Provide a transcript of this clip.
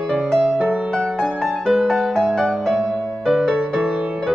(no speech)